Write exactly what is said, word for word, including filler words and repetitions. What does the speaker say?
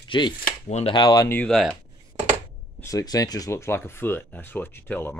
Gee, wonder how I knew that. Six inches looks like a foot. That's what you tell